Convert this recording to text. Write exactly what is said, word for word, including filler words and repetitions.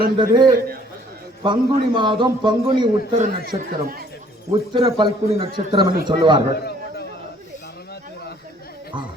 பிறந்தது பங்குனி மாதம், பங்குனி உத்தர நட்சத்திரம், உத்தர பல்குனி நட்சத்திரம் என்று சொல்லுவார்கள்.